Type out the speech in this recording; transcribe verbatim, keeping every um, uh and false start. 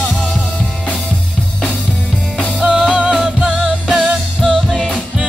Oh, thunder only.